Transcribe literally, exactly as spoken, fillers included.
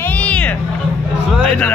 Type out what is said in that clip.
Ey! Alter,